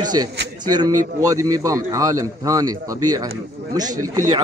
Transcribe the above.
تسير وادي ميبام عالم ثاني، طبيعة مش الكل يعرف.